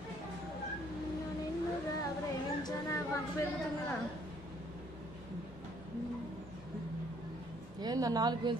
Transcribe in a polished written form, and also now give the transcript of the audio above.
నిన్నుగా ప్రేమించనా. పంక పెరుగుతుందిగా. ఏందా 4000?